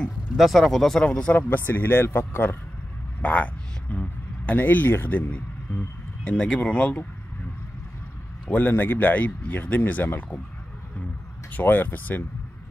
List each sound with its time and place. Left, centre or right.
0.4 s speech: centre
1.5 s a man's voice: left
3.2 s speech: centre
8.5 s a man's voice: left
11.5 s a man's voice: left